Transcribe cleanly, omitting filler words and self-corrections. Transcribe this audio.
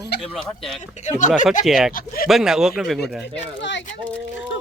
เอ็มร้อยเขาแจก เอ็มร้อยเขาแจกเบิ้งหน้าอกนั่นเป็นหมดนะ โอ้